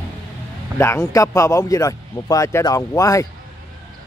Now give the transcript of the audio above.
Đẳng cấp pha bóng vừa rồi, một pha trả đòn quá hay.